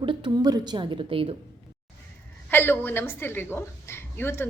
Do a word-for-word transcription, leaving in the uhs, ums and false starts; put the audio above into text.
ಕೂಡ ತುಂಬ ರುಚಿಯಾಗಿರುತ್ತೆ ಇದು. ಹಲೋ, ನಮಸ್ತೆ ಎಲ್ರಿಗೂ. ಇವತ್ತೊಂದು.